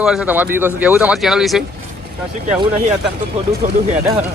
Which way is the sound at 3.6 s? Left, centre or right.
Right.